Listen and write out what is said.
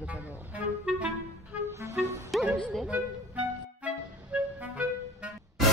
るけど。どうして？